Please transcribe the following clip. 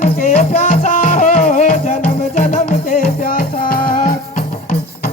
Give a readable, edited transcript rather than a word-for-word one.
के प्यासा हो, जन्म जन्म के प्यासा।